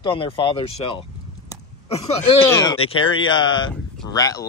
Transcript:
On their father's shell. Ew. They carry rat.